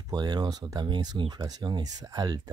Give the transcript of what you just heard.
Poderoso, también su inflación es alta.